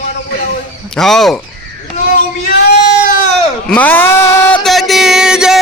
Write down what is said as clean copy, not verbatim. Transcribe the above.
હો. માત કી જય.